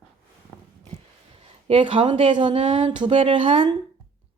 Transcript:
얘 가운데에서는 두 배를 한.